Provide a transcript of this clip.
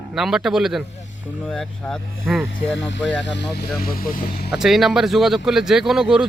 নাম্বারটা বলে দেন। 017 96519225। আচ্ছা, এই নাম্বারে যোগাযোগ করলে যে কোনো গরু।